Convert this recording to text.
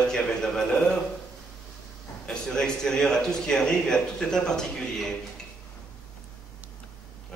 Qui avait de la valeur, elle serait extérieure à tout ce qui arrive et à tout état particulier.